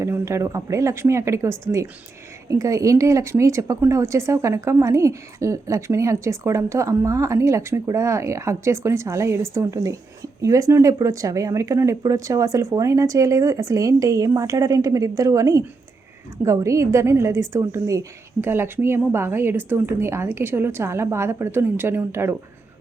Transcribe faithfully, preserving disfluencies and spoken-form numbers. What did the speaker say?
ఉంటాడు. అప్పుడే లక్ష్మి అక్కడికి వస్తుంది. ఇంకా ఏంటి లక్ష్మి, చెప్పకుండా వచ్చేసావు కనకం అని లక్ష్మిని హగ్ చేసుకోవడంతో అమ్మ అని లక్ష్మి కూడా హగ్ చేసుకొని చాలా ఏడుస్తూ ఉంటుంది. యుఎస్ నుండి ఎప్పుడు వచ్చావే, అమెరికా నుండి ఎప్పుడు వచ్చావు, అసలు ఫోన్ అయినా చేయలేదు, అసలు ఏంటి ఏం మాట్లాడారేంటి మీరిద్దరు అని గౌరీ ఇద్దరిని నిలదీస్తూ ఉంటుంది. ఇంకా లక్ష్మి ఏమో బాగా ఏడుస్తూ ఉంటుంది. ఆదికేశవులు చాలా బాధపడుతూ నించొని ఉంటాడు.